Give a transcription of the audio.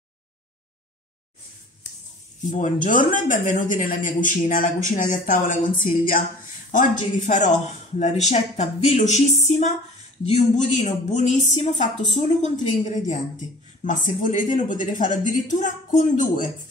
Buongiorno e benvenuti nella mia cucina, la cucina di A Tavola con Silvia. Oggi vi farò la ricetta velocissima di un budino buonissimo fatto solo con 3 ingredienti, ma se volete lo potete fare addirittura con 2.